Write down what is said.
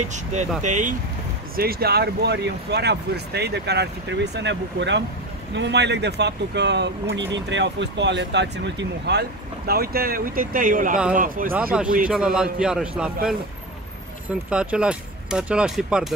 Zeci de tei, zeci de arbori în floarea vârstei de care ar fi trebuit să ne bucurăm. Nu mă mai leg de faptul că unii dintre ei au fost toaletați în ultimul hal, dar uite teiul ăla cum a fost da, și celălalt iarăși la fel. Sunt același tipar de